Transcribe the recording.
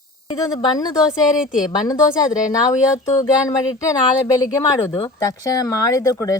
ಇದೊಂದು ಬಣ್ಣ ದೋಸೆ ರೀತಿ. ಬಣ್ಣ ದೋಸೆ ಆದ್ರೆ ನಾವು ಇವತ್ತು ಗ್ರೈಂಡ್ ಮಾಡಿಟ್ರೆ ನಾಳೆ ಬೆಳಿಗ್ಗೆ ಮಾಡುದು. ತಕ್ಷಣ ಮಾಡಿದ್ರು ಕೂಡ.